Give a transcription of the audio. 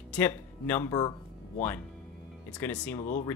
Tip number 1. It's going to seem a little